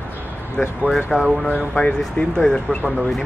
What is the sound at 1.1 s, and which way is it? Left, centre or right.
Speech, left.